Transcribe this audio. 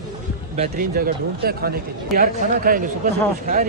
बेहतरीन जगह ढूंढते हैं खाने के लिए। यार खाना खाएंगे, सुबह से कुछ खाया।